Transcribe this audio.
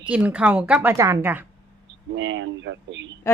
กินข้าวกับอาจารย์ค่ะ แม่นครับผม